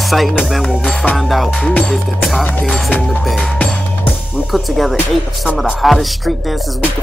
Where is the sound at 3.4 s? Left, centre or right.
Left.